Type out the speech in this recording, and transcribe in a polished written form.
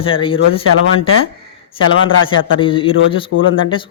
సరే, ఈరోజు సెలవు అంటే సెలవు అని రాసేస్తారు. ఈరోజు స్కూల్ ఉందంటే.